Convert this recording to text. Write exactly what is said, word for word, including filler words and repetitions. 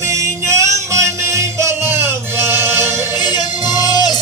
Minha mãe me embalava e as moças.